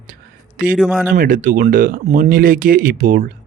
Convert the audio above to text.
തീരുമാനമെടുത്തുകൊണ്ട് മുന്നിലേക്ക് ഇപ്പോൾ.